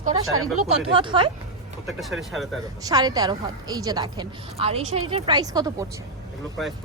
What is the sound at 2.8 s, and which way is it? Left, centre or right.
A woman's voice, centre.